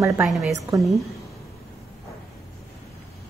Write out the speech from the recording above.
పైన వేసుకొని.